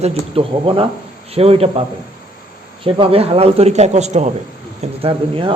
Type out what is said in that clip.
যুক্ত হব না, সেও এটা পাবে না। সে পাবে হালাল তরিকায়, কষ্ট হবে, কিন্তু তার দুনিয়া।